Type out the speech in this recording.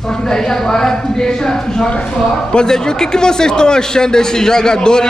Só que daí agora tu deixa, tu joga só. Pois é, o que vocês estão achando desses jogadores?